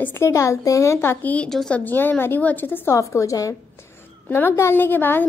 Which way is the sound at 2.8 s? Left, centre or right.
Left.